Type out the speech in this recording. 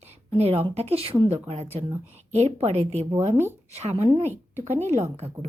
মানে রঙটাকে সুন্দর করার জন্য। এরপরে দেব আমি সামান্য একটুখানি লঙ্কা গুঁড়ো।